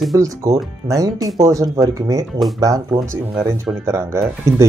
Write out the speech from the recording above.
CIBIL score 90% வரைக்குமே உங்களுக்கு bank loans இவங்க அரேஞ்ச் பண்ணி தராங்க. இந்த